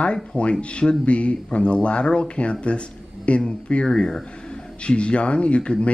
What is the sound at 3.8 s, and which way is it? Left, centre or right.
Speech, centre.